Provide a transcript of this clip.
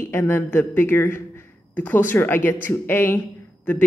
And then the closer I get to A, the